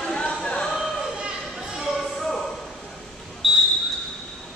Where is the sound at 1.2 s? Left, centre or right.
Centre.